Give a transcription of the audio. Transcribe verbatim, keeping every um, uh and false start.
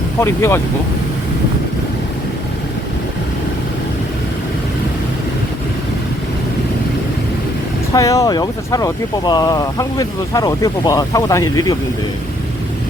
허리 휘어가지고. 차요, 여기서 차를 어떻게 뽑아? 한국에서도 차를 어떻게 뽑아? 타고 다닐 일이 없는데.